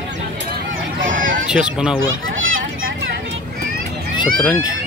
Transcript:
Chess बना हुआ है, शतरंज।